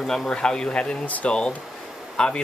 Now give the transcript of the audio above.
Remember how you had it installed. Obviously,